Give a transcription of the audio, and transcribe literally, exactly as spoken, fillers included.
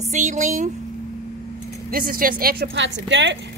Seedling. This is just extra pots of dirt.